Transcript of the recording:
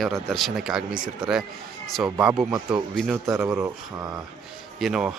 ಅವರ ದರ್ಶನಕ್ಕೆ ಆಗಮಿಸಿರ್ತಾರೆ. ಸೊ ಬಾಬು ಮತ್ತು ವಿನೂತರವರು ಏನು.